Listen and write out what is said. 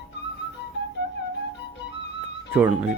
చూడండి.